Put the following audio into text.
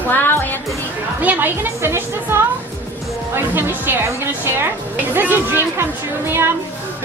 Wow, Anthony. Liam, are you going to finish this all? Or can we share? Are we going to share? Is this your dream come true, Liam?